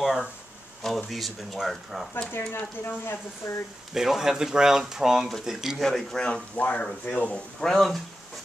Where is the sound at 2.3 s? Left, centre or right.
Left.